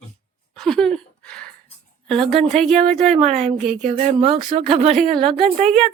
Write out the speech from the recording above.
લગ્ન થઈ ગયા હોય તોય માણા એમ કહે કે ભાઈ મગ ચોખા ભરીને લગ્ન થઈ ગયા.